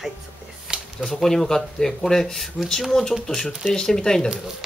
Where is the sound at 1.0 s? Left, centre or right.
Centre.